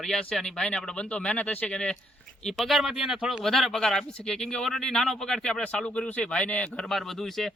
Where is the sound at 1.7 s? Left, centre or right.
Centre.